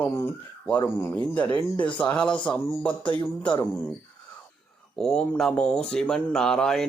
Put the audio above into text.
வரும். இந்த ரெண்டு சகல சம்பத்தையும் தரும். ஓம் நமோ சிவன் நாராயண.